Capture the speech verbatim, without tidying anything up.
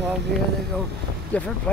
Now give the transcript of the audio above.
Columbia, they go different places.